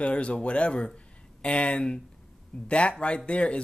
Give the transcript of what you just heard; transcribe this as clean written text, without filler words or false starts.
Failures or whatever. And that right there is